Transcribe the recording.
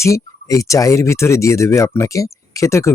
এই চায়ের ভিতরে দিয়ে দেবে আপনাকে, খেতে খুব।